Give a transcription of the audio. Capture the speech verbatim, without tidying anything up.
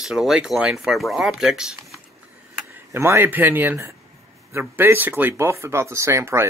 To the Lakeline fiber optics. In my opinion, they're basically both about the same price.